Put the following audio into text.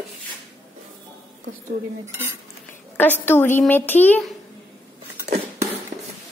कस्तूरी मेथी। कस्तूरी मेथी।